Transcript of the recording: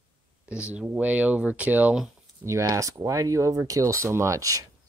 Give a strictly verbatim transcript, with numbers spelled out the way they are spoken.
This is way overkill. You ask, why do you overkill so much?